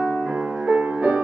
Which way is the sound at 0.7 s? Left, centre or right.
Right.